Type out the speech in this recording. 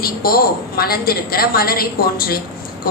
சிரிப்போ மலர்ந்திருக்கிற மலரை போன்று.